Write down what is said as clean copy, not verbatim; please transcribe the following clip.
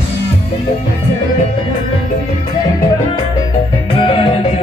(no speech)